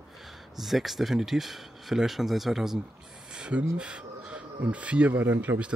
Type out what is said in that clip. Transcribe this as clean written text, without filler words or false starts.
6 definitiv, vielleicht schon seit 2005 und 4 war dann, glaube ich,